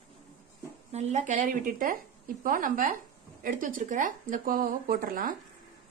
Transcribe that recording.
நல்லா கிளறி விட்டுட்டு இப்போ நம்ம எடுத்து வச்சிருக்கிற இந்த கோவாவை போட்டுடலாம்.